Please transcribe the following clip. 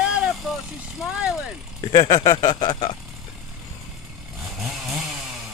Beautiful. She's smiling. Yeah.